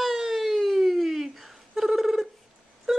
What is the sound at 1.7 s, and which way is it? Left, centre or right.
Fowl, centre.